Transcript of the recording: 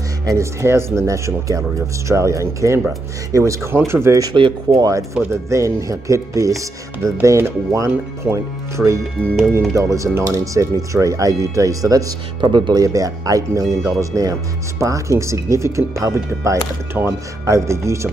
And is housed in the National Gallery of Australia in Canberra. It was controversially acquired for the then, now get this, the then $1.3 million in 1973 AUD. So that's probably about $8 million now, sparking significant public debate at the time over the use of